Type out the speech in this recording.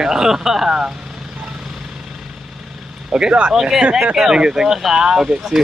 Okay. Okay, thank you. Thank you, thank you. ครับ Okay, see you.